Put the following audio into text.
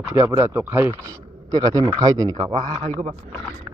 부랴부랴 또 갈 때가 되면 가야 되니까. 와, 이거 봐.